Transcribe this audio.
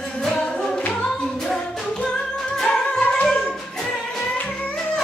You are the one, you are the one. Hey, hey.